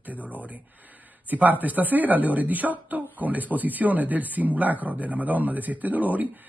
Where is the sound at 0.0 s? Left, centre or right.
Right.